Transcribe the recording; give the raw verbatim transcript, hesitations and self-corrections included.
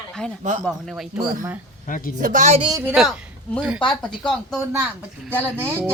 ไผน่ะบอกนึกว่าอีตวนมา หากิน สบายดีพี่น้องมือปัดปฏิกล้องต้นน้ำปฏิจารเน